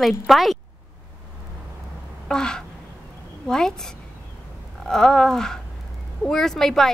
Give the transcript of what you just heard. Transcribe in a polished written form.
My bike. What? Where's my bike?